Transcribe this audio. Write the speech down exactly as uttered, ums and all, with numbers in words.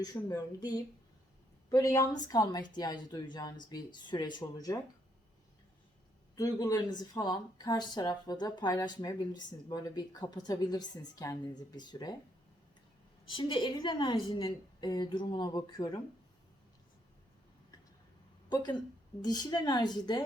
Düşünmüyorum deyip böyle yalnız kalma ihtiyacı duyacağınız bir süreç olacak. Duygularınızı falan karşı tarafla da paylaşmayabilirsiniz. Böyle bir kapatabilirsiniz kendinizi bir süre. Şimdi eril enerjinin e, durumuna bakıyorum. Bakın, dişil enerjide.